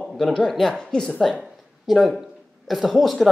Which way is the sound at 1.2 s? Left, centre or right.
Centre.